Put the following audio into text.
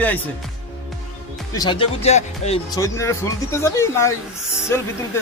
আইছে। তুই সাজ্জা গুজ্জা এই শহীদ মিনারে ফুল দিতে যাবি না সেলফি তুলতে?